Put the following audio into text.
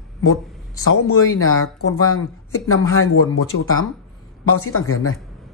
160 là con vang X52 nguồn 1,8 triệu, bao ship tặng khiển này.